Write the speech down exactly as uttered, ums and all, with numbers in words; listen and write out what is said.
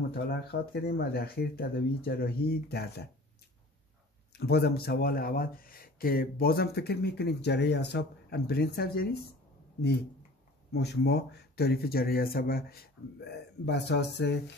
مطالعه خواد کردیم و در اخیر تداوی جراحی درد. بازم سوال اول که بازم فکر می‌کنید جراحی اعصاب هم brain surgery است؟ نه، ما شما تعریف جراحی اعصاب به اساس.